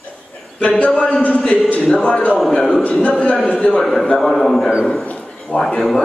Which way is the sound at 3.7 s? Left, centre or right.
Centre.